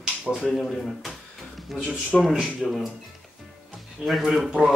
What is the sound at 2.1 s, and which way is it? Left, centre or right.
Speech, centre.